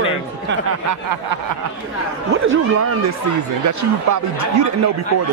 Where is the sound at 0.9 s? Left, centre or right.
Right.